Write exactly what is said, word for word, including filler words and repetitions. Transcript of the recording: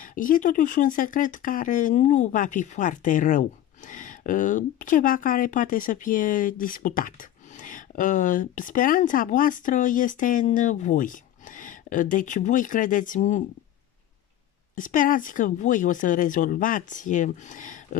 E totuși un secret care nu va fi foarte rău, ceva care poate să fie discutat. Speranța voastră este în voi. Deci voi credeți, sperați că voi o să rezolvați.